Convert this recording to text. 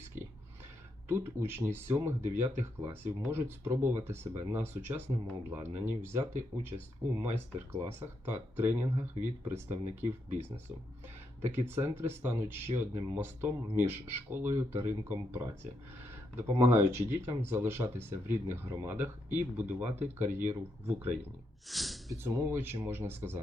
Тут учні 7-9 класів можуть спробувати себе на сучасному обладнанні, взяти участь у майстер-класах та тренінгах від представників бізнесу. Такі центри стануть ще одним мостом між школою та ринком праці, допомагаючи дітям залишатися в рідних громадах і будувати кар'єру в Україні. Підсумовуючи, можна сказати,